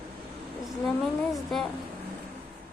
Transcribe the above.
İzlemeniz de.